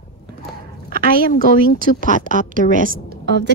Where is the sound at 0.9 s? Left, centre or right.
Right.